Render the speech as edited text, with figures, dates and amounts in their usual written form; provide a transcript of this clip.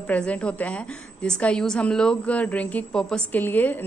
Present होते हैं, जिसका यूज़ हम लोग ड्रिंकिंग पर्पस के लिए।